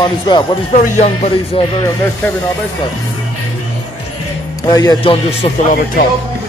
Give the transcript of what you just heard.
As well. Well, he's very young, but he's very young. There's Kevin, our bass player. Yeah, John just sucked a lot of cock.